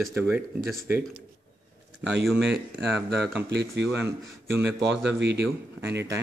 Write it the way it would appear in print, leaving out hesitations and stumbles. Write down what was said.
Just wait. Now you may have the complete view and you may pause the video anytime.